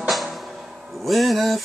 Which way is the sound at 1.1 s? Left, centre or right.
Centre.